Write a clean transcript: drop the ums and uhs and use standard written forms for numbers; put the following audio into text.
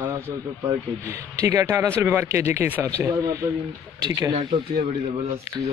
1800 रुपये पर केजी। ठीक है, 1800 रुपये पर केजी के हिसाब से। ठीक है। नेट होती है, बड़ी ज़बरदस्त चीज़।